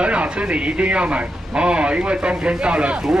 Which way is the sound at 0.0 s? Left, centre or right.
Right.